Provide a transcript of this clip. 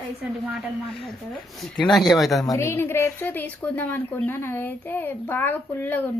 ఇటువంటి మాటలు మాట్లాడతారు. తినడానికి ఏమవుతుంది మరి? గ్రీన్ గ్రేప్స్ తీసుకుందాం అనుకున్నా, నాకైతే బాగా పుల్లగా.